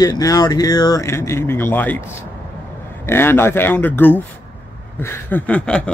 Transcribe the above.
Getting out here and aiming lights. And I found a goof.